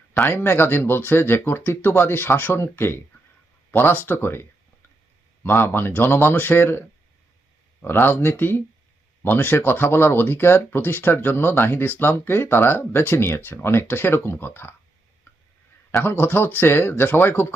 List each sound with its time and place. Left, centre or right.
0.1 s speech: left
16.0 s speech: left